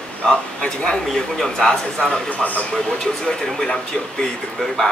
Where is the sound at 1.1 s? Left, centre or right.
Centre.